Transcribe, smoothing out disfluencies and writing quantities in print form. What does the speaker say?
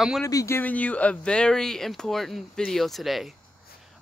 I'm going to be giving you a very important video today.